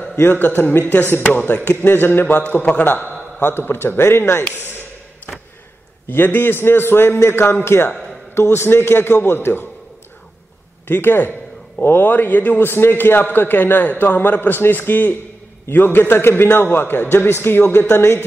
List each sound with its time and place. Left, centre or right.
0.2 s a man's voice: left
1.9 s a man's voice: left
3.3 s a man's voice: left
6.0 s a man's voice: left
10.9 s a man's voice: left